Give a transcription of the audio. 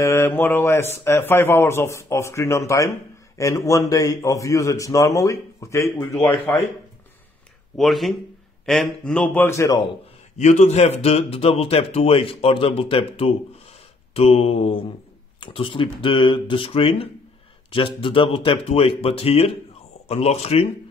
More or less 5 hours of screen on time and 1 day of usage normally, okay, with the Wi-Fi working and no bugs at all. You don't have the double tap to wake or double tap to sleep the screen, just the double tap to wake, but here on lock screen.